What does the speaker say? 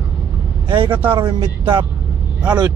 Eikä tarvi mitään.